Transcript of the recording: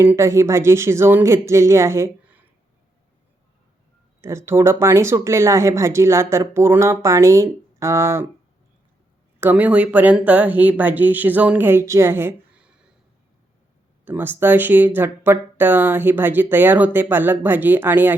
मिनटं ही भाजी शिजवून घेतलेली आहे. तर थोडं पाणी सुटलेलं आहे भाजीला, तर पूर्ण पाणी कमी होईपर्यंत ही भाजी शिजवून घ्यायची आहे. तर मस्त अशी झटपट ही भाजी तयार होते, पालक भाजी. आणि.